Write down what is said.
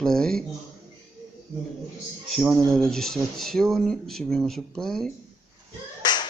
Play, si va nelle registrazioni, si preme su play.